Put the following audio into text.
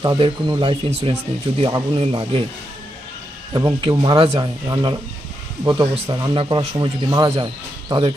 তাদের কোনো life insurance নেই। যদি আগুনে লাগে এবং কেউ মারা যায়, রান্নার গত অবস্থায় রান্না করার সময় যদি মারা যায়, তাদের।